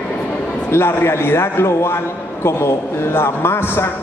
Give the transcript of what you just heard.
La realidad global como la masa.